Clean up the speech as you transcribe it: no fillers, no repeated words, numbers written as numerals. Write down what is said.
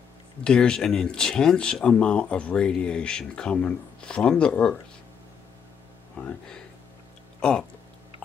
There's an intense amount of radiation coming from the Earth, right, up.